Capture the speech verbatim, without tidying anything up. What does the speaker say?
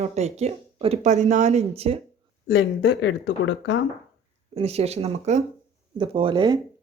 മുന്നോട്ടേക്ക് ഒരു പതിനാല് ഇഞ്ച് ലെങ്ത് എടുത്തു കൊടുക്കാം. അതിനുശേഷം നമുക്ക് ഇതുപോലെ.